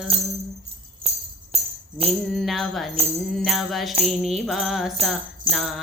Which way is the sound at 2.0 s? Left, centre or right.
Right.